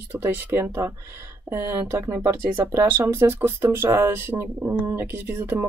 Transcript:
Tutaj święta, to jak najbardziej zapraszam. W związku z tym, że się jakieś wizyty